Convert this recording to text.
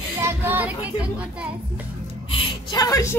E agora o que que acontece? Tchau, gente.